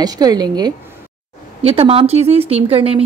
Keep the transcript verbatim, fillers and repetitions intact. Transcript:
Mash कर लेंगे। ये तमाम चीज़ें स्टीम करने में।